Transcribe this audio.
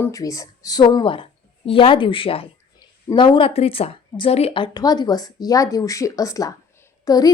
25 सोमवार या दिवशी आहे. नवरात्रीचा जरी आठवा दिवस या दिवशी असला तरी.